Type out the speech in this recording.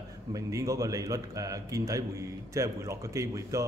明年嗰個利率見底即係回落嘅機會都。